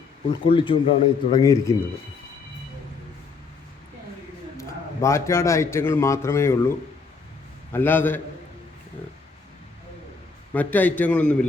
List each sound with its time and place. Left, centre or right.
0.3 s speech: left
4.5 s a man's voice: centre
10.5 s a man's voice: centre